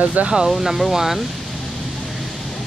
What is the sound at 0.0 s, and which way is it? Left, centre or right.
Speech, right.